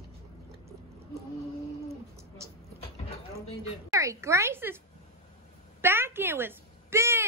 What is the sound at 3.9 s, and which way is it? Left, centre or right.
Speech, centre.